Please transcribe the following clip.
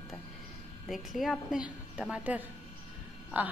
है। देख लिया आपने टमाटर।